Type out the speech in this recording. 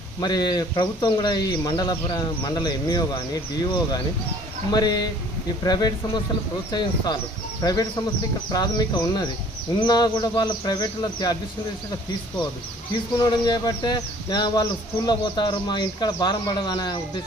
మరి ప్రభుత్వం కూడా ఈ మండల ఎంఈఓ కానీ DO కానీ మరి ఈ ప్రైవేట్ సంస్థలు ప్రోత్సహిస్తారు. ప్రైవేట్ సంస్థలు ఇక్కడ ప్రాథమిక ఉన్నది, ఉన్నా కూడా వాళ్ళు ప్రైవేట్లో అడ్మిషన్ చేసేట తీసుకోవద్దు. తీసుకునడం చేయబట్టే వాళ్ళు స్కూల్లో పోతారు, మా ఇంటికాడ భారం పడదు అనే ఉద్దేశం.